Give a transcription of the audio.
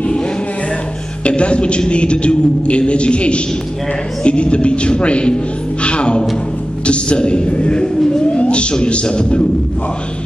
And that's what you need to do in education. You need to be trained how to study, to show yourself approved.